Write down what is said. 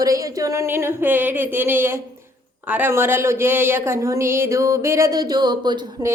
మురయుచును నిను వేడి తినియే అరమొరలు జేయకను నీదు బిరదు చూపుచు.